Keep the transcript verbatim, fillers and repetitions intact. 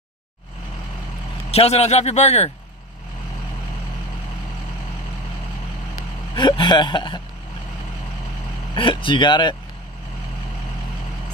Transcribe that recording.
Kelsey, don't drop your burger. You got it?